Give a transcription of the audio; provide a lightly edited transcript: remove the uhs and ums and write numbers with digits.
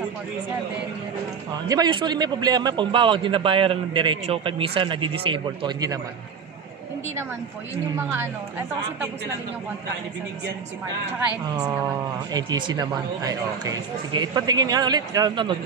47, gano'n. Ah, di ba usually may problema kung bawang di nabayaran ng diretso, kaya minsan nadi-disable to, hindi naman. Hindi naman po. Yun yung mga ano, ito kasi tapos na rin yung contract niya sa Smart. Tsaka NTC naman. Ah, NTC naman. Ay, okay. Sige, patingin nga ulit. Ano,